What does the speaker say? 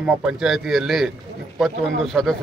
ನಮ್ಮ ಪಂಚಾಯಿತಿಯಲ್ಲಿ 21 ಸದಸ್ಯರು.